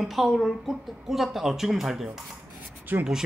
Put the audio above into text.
파워를 꽂았다. 지금 잘 돼요. 지금 보시면.